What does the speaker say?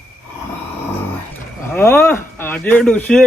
હા, આજે ડોશીએ.